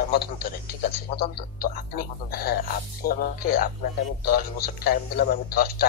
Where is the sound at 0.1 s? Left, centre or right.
Left.